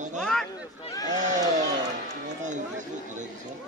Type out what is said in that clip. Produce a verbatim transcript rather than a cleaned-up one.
Oh,